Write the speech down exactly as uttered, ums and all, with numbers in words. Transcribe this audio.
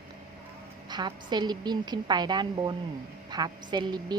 พับเส้นริบบิ้นขึ้นไปด้านบน พับเส้นริบบิ้น